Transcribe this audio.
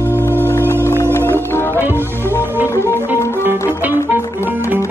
(no speech)